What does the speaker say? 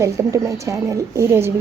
Welcome to my channel. ఈరోజు